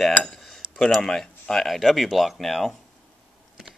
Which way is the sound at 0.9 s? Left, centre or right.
Centre.